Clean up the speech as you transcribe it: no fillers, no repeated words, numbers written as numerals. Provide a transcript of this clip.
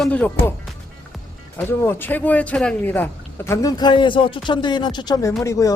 도 좋고 아주 뭐 최고의 차량입니다. 당근카에서 추천드리는 추천 매물이고요.